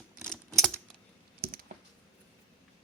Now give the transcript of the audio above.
(no speech)